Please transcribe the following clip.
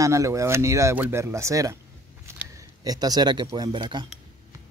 Le voy a venir a devolver la cera. Esta cera que pueden ver acá.